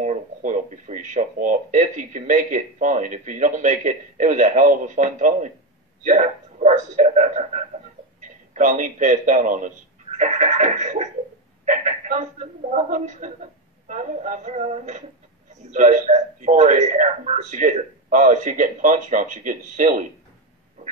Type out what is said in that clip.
Mortal coil before you shuffle off. If you can make it, fine. If you don't make it, it was a hell of a fun time. Yeah, of course. Colleen passed out on us. I'm still around. I'm around. 4 a.m. She's getting punch drunk. She's getting silly.